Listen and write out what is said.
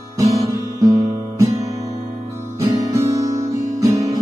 (no speech)